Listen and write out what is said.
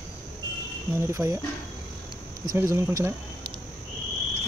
985 है। इसमें भी जूमिंग फंक्शन है।